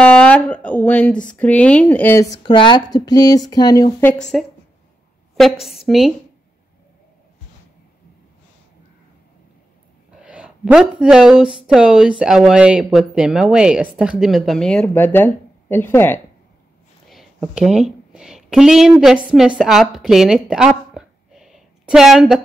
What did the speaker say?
Car windscreen is cracked. Please can you fix it? Fix me. Put those toys away. Put them away. استخدم الضمير بدل الفعل. Okay. Clean this mess up. Clean it up. Turn the